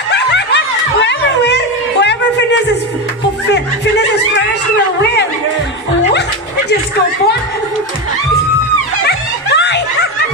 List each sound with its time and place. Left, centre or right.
0.1 s snicker: left
1.0 s a sound: left
9.0 s music: left